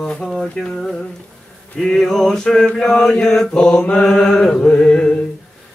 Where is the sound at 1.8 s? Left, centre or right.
Centre.